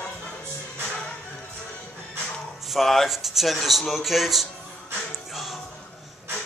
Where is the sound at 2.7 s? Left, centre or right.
Centre.